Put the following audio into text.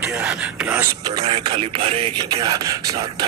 क्या ग्लास पड़ा है खाली भरेगी क्या साथ।